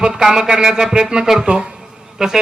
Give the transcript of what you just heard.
कामं करण्याचा प्रयत्न करतो. तसेच.